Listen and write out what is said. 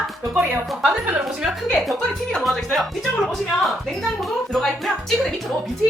벽걸이 에어컨. 반대편으로 보시면 크게 벽걸이 TV가 놓아져 있어요. 뒤쪽으로 보시면 냉장고도 들어가 있고요. 싱크대 밑으로 빌트인.